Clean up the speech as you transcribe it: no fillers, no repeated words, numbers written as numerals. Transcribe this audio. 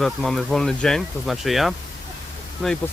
Akurat mamy wolny dzień, to znaczy ja. No i